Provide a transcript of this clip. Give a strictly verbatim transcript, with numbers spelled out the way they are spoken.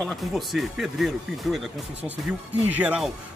Falar com você, pedreiro, pintor da construção civil em geral.